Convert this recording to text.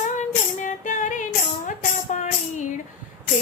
જન્મ્યા ત્યારે નહોતા પાણીડા.